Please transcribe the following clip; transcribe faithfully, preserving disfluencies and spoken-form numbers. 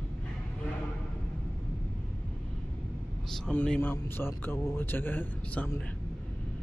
सामने इमाम साहब का वो जगह है सामने।